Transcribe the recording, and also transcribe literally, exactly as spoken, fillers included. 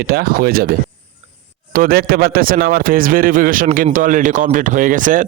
এটা হয়ে যাবে। তো দেখতে পারতেছেন, আমার ফেস ভেরিফিকেশন কিন্তু অলরেডি কমপ্লিট হয়ে গেছে।